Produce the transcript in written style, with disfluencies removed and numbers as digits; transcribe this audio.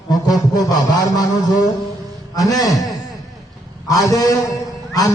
હું ખૂબ ખૂબ આભાર માનું છું. અને આજે આ